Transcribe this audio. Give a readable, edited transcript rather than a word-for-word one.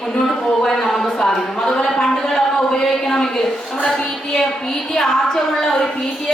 മുന്നോട്ട് പോകാൻ നമുക്ക് സാധിക്കും. അതുപോലെ ഫണ്ടുകളൊക്കെ ഉപയോഗിക്കണമെങ്കിൽ നമ്മുടെ PTA ആർജവമുള്ള ഒരു PTA.